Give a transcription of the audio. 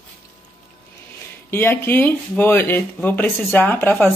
E aqui vou precisar para fazer.